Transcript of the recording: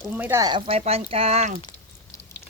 คุมไม่ได้เอาไฟปานกลาง